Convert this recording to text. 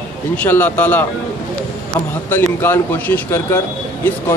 इंशाअल्लाह ताला हम हत्तल इम्कान कोशिश कर कर इस।